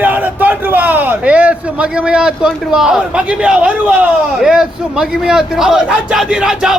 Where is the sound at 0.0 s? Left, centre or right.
Right.